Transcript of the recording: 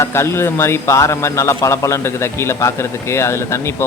கல் மாதிரி பாறை மாதிரி நல்லா பளபளன்னு இருக்குதா கீழே பார்க்குறதுக்கு. அதில் தண்ணி.